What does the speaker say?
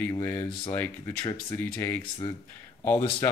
He lives, like the trips that he takes, all the stuff.